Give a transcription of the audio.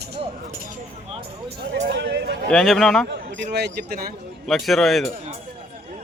ఏం చెప్పినావునా? 1.25 చెప్తున్నా. 1,25,000.